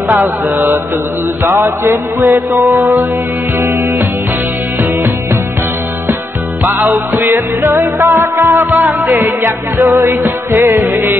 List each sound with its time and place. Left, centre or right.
1.4 s music: right
7.3 s music: right